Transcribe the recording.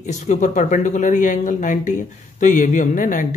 इसके ऊपर परपेंडिकुलर ये एंगल 90 है, तो ये भी हमने 90।